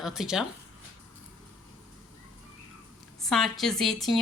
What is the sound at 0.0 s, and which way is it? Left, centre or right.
Speech, centre.